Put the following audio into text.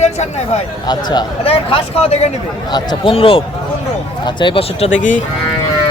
Tension নাই ভাই। আচ্ছা। দেখেন, ঘাস খাওয়া দেখে নিবে। আচ্ছা, 15। 15। আচ্ছা, এই পাশেরটা দেখি।